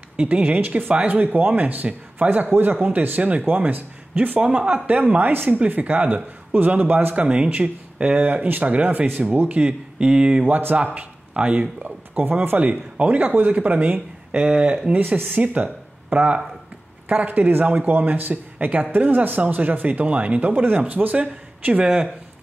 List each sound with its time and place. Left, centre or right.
0.2 s speech: right
4.4 s speech: right
5.3 s speech: right
14.9 s speech: right